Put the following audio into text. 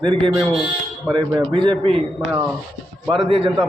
దీనికి మేము మరి బీజేపీ మన భారతీయ జనతా.